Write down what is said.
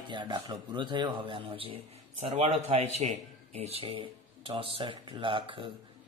આ દાખલો પૂરો થયો. હવે આનો જે સરવાળો થાય છે એ છે 64 લાખ.